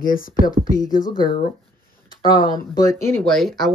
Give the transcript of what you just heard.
Guess Peppa Pig is a girl. But anyway, I